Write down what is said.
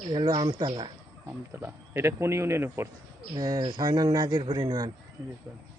হলো আমতলা। আমতলা। এটা কোন ইউনিয়নে পড়ছে? 6 নং নাজিরপুর ইউনিয়ন।